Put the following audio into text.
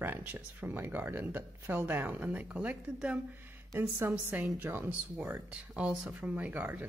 Branches from my garden that fell down, and I collected them, and some St. John's wort also from my garden.